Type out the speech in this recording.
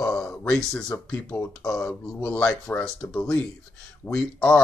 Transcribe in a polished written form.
races of people will like for us to believe. We are.